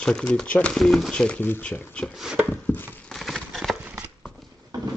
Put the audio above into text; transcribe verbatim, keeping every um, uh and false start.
Checkity checky, checkity check check.